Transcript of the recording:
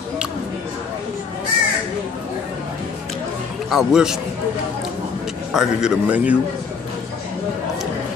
I wish I could get a menu.